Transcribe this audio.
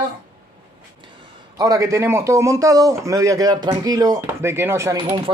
Ahora que tenemos todo montado, me voy a quedar tranquilo de que no haya ningún